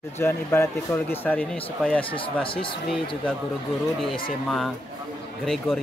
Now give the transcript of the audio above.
Tujuan ibarat ekologis hari ini supaya siswa-siswi juga guru-guru di SMA Gregory.